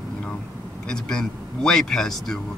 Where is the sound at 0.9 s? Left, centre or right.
Centre.